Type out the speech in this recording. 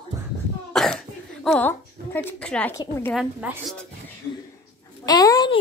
Oh, tried to crack it, my grand missed. Anyway.